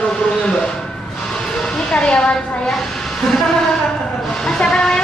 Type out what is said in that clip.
Krunya, Mbak? Ini karyawan saya. Mas siapa namanya?